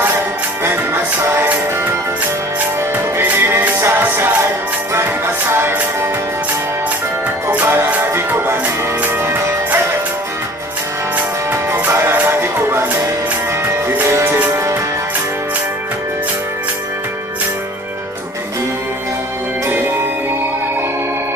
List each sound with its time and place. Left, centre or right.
1.3 s music: right
3.2 s music: right
7.5 s music: right
11.5 s music: right